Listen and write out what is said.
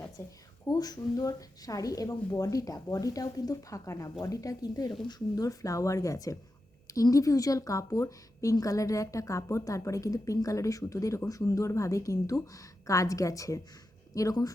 গেছে। খুব সুন্দর শাড়ি এবং বডিটাও কিন্তু ফাঁকা না, বডিটা কিন্তু এরকম সুন্দর ফ্লাওয়ার গেছে। ইন্ডিভিজুয়াল কাপড়, পিঙ্ক কালারের একটা কাপড়, তারপরে কিন্তু পিঙ্ক কালারের সুতো দিয়ে এরকম সুন্দরভাবে কিন্তু কাজ গেছে এরকম।